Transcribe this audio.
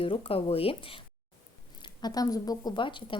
Рукави. А там збоку, бачите,